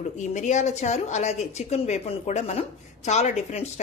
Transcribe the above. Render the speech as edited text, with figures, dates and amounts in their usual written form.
ఈ మిరియాల చారు అలాగే చికెన్ వేపుడును కూడా మనం చాలా డిఫరెంట్.